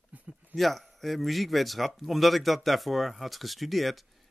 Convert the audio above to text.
Ja, muziekwetenschap, omdat ik dat daarvoor had gestudeerd.